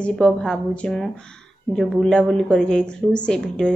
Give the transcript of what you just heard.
ଯିବ ଭାବୁଛି ମୁଁ। ଯେଉଁ ବୁଲାବୁଲି କରି ଯାଇଥିଲୁ ସେ ଭିଡ଼ିଓ।